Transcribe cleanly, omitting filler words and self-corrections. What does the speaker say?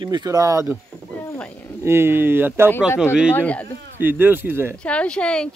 Misturado. E até o próximo vídeo, se Deus quiser. Tchau, gente.